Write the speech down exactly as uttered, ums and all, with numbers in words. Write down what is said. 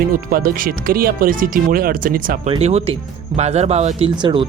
उत्पादक शेतकरी या परिस्थितीमुळे अडचणीत सापडले होते. बाजारभावातील चढ.